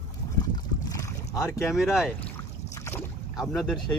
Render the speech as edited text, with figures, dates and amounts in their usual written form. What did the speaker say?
আর ক্যামেরায় আপনাদের সেই।